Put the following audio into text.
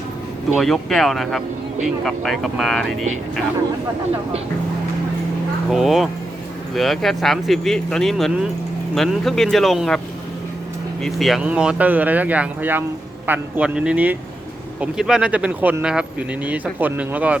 ตัวยกแก้วนะครับ วิ่งกลับไปกลับมาในนี้นะครับ โห เหลือแค่ 30 วิ ตอนนี้เหมือนเครื่องบินจะลงครับ มีเสียงมอเตอร์อะไรสักอย่างพยายามปั่นป่วนอยู่ในนี้ ผมคิดว่าน่าจะเป็นคนนะครับ อยู่ในนี้สักคนหนึ่งแล้วก็